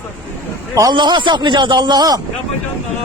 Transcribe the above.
Allah'a saklayacağız, Allah'a.